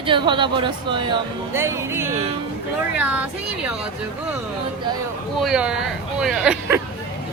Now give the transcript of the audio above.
받아버렸어요. 내일이 글로리아 생일이어가지고. 맞아요. 오열, 오열.